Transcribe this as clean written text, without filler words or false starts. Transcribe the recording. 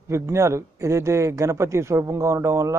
విఘ్నాలు ఏదైతే గణపతి స్వరూపంగా ఉండడం వల్ల.